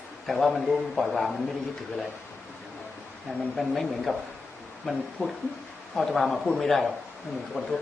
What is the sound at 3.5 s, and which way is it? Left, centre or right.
A man's voice, centre.